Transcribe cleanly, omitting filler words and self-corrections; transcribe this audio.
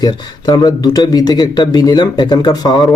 তো আমরা দুটো বি থেকে একটা বি নিলাম, এখানকার পাওয়ার।